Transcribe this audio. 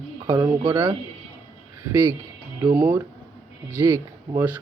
খনন করা, ফিগ ডুমুর, জিগ।